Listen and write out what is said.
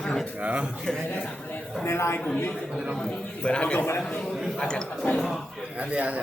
ในไลน์กลุ่มนี้ เปิดร้าน ส่งมาแล้ว อาจจะ เดี๋ยว